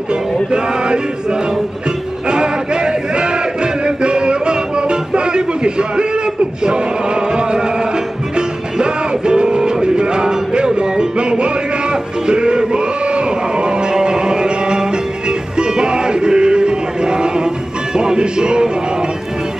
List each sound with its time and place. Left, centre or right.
0.1 s music: right
2.2 s crowd: right
8.4 s music: right